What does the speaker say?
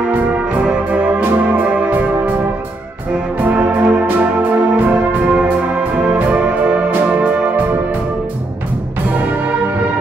(no speech)